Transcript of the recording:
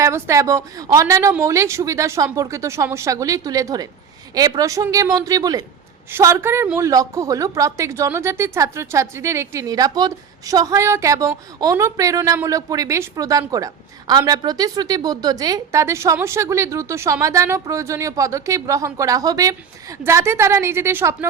ব্যবস্থা এবং অন্যান্য মৌলিক সুবিধা সম্পর্কিত সমস্যাগুলি তুলে ধরেন। এ প্রসঙ্গে মন্ত্রী বলেন, সরকারের মূল লক্ষ্য হল প্রত্যেক জনজাতি ছাত্রছাত্রীদের একটি নিরাপদ, সহায়ক এবং অনুপ্রেরণামূলক পরিবেশ প্রদান করা। আমরা প্রতিশ্রুতিবদ্ধ যে তাদের সমস্যাগুলি দ্রুত সমাধান ও প্রয়োজনীয় পদক্ষেপ গ্রহণ করা হবে, যাতে তারা নিজেদের স্বপ্ন।